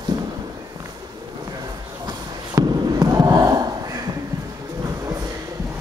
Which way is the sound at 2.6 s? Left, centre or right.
Right.